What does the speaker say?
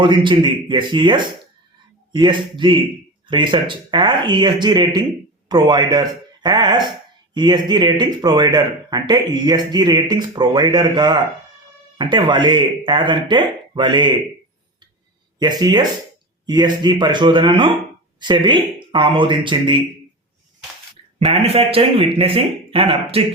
ఆమోదించింది. SES ESG research as ESG rating providers, as ESG ratings provider అంటే ESG ratings ప్రొవైడర్గా, అంటే వలే, as అంటే వలే. ఎస్ఈఎస్ ఈఎస్జి పరిశోధనను సెబీ ఆమోదించింది. Manufacturing witnessing an uptick.